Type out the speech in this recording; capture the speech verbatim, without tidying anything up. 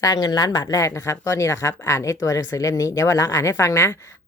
สร้างเงินล้านบาทแรกนะครับ ก็นี่แหละครับ อ่านไอ้ตัวหนังสือเล่มนี้ เดี๋ยววันหลังอ่านให้ฟังนะ